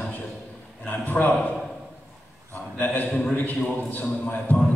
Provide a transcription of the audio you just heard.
Township, and I'm proud of that. That has been ridiculed, and some of my opponents.